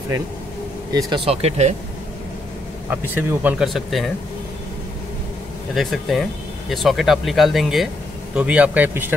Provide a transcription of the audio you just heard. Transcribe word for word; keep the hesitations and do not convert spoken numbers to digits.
Friend, ये इसका socket है, आप इसे भी ओपन कर सकते हैं। ये देख सकते हैं, ये सॉकेट आप निकाल देंगे तो भी आपका ये पिस्टन।